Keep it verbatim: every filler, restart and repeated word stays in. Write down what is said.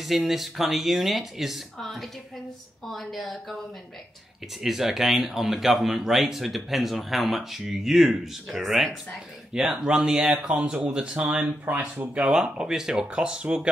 In this kind of unit is? Uh, it depends on the government rate. It is again on the government rate, so it depends on how much you use, Yes, correct? Exactly. Yeah, run the air cons all the time, price will go up, obviously, or costs will go.